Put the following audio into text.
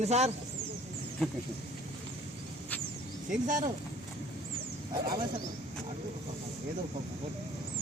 Sir, same sir, రావాలి sir. అడుగు ఏదో ఒక.